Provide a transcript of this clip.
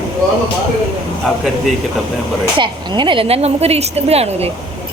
ആൾക്കാർ ജയിക്കട്ടെ, അപ്പം ഞാൻ പറയാം. ഛേ, അങ്ങനെയല്ല, എന്നാലും നമുക്കൊരു ഇഷ്ടം കാണൂലേ?